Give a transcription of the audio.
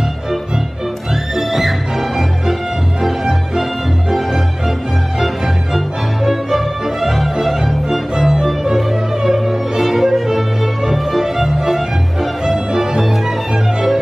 (no speech)